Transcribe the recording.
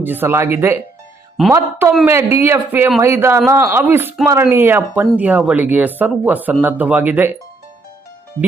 ಆಯೋಜಿಸಲಾಗಿದೆ. ಮತ್ತೊಮ್ಮೆ ಡಿಎಫ್ಎ ಮೈದಾನ ಅವಿಸ್ಮರಣೀಯ ಪಂದ್ಯಾವಳಿಗೆ ಸರ್ವಸನ್ನದ್ಧವಾಗಿದೆ.